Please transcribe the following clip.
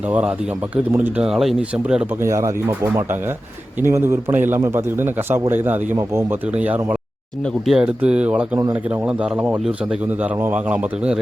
இந்த வாரம் அதிகம். பக்ரீத் முடிஞ்சிட்டனால இனி செம்பரியாடு பக்கம் யாரும் அதிகமாக போக மாட்டாங்க. இனி வந்து விற்பனை எல்லாமே பார்த்துக்கிட்டு கசாப்பு கடைக்கு தான் அதிகமாக போகும் பார்த்துக்கிட்டு. யாரும் சின்ன குட்டியாக எடுத்து வளர்க்கணும்னு நினைக்கிறவங்களாம் தாராளமாக வள்ளியூர் சந்தைக்கு வந்து தாராளமாக வாங்கலாம் பார்த்துக்கிட்டு.